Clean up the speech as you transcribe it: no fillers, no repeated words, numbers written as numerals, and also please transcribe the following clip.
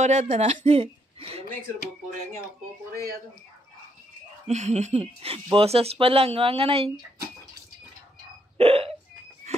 Boses pa lang, manganay.